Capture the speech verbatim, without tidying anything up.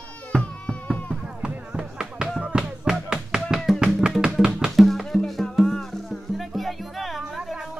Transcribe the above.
Aquí ayudamos.